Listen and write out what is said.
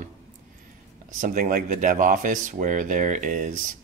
Something like the DevOffice, where there is